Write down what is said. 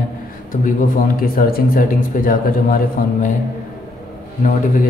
तो Vivo phone की searching settings पे जाकर जो हमारे फ़ोन में नोटिफिकेशन।